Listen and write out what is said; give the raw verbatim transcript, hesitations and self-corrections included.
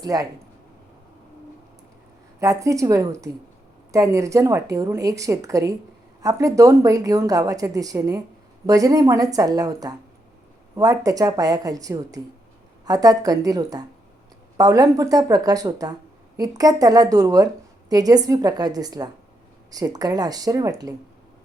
आहेत. रात्रीची वेळ होती. त्या निर्जन वाटेवरून एक शेतकरी आपले दोन बैल घेऊन गावाच्या दिशेने भजने म्हणत चालला होता. वाट त्याच्या पायाखालची होती. हातात कंदील होता. पावलांपुरता प्रकाश होता. इतक्यात त्याला दूरवर तेजस्वी प्रकाश दिसला. शेतकऱ्याला आश्चर्य वाटले.